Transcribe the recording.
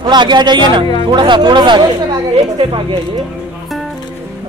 थोड़ा आगे आ जाइए ना, थोड़ा सा आगे। एक स्टेप आगे आइए।